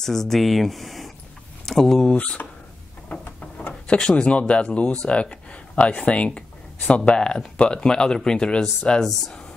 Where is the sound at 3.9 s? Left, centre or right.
Centre.